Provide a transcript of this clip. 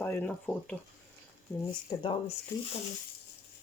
На фото. Мені скидали з квітами.